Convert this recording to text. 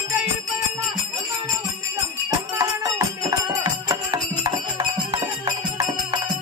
இருப்பதெல்லாம் தன்மானம் ஒன்றுதான், தன்மானம் ஒன்றுதான்.